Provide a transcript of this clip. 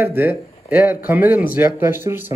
De eğer kameranızı yaklaştırırsanız.